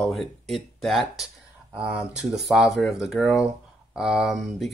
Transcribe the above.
it that, to the father of the girl, because.